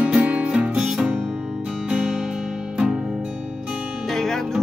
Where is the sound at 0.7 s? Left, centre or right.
Centre.